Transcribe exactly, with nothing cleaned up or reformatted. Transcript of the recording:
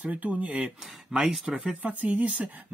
E Maestro e Fetfatzidis.